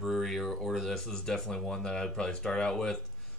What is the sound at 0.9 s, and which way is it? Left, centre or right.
Speech, centre.